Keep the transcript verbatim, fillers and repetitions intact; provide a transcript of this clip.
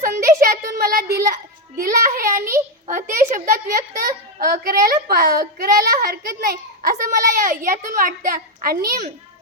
संदेश यातून मला दिला दिला आहे आणि अ, ते शब्दात व्यक्त अ, करायला पा करायला हरकत नाही असं मला या यातून वाटतं आणि.